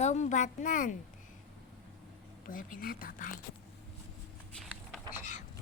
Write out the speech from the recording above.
มบัตินั่น เปิดไปหน้าต่อไป